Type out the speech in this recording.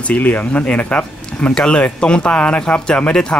สีเหลืองนั่นเองนะครับเหมือนกันเลยตรงตานะครับจะไม่ได้ท